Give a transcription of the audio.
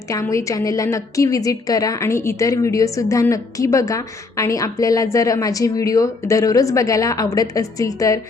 त्यामुळे चॅनलला नक्की व्हिजिट करा आणि इतर व्हिडिओसुद्धा नक्की बघा. आणि आपल्याला जर माझे व्हिडिओ दररोज बघायला आवडत असतील तर.